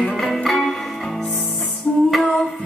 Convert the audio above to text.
Snow.